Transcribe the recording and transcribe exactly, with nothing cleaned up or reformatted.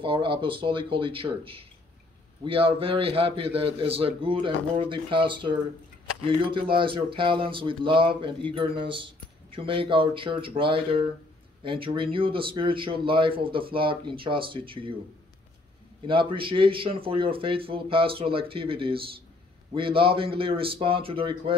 Our Apostolic Holy Church. We are very happy that as a good and worthy pastor, you utilize your talents with love and eagerness to make our church brighter and to renew the spiritual life of the flock entrusted to you. In appreciation for your faithful pastoral activities, we lovingly respond to the request.